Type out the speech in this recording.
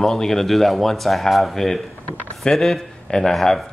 I'm only gonna do that once I have it fitted and I have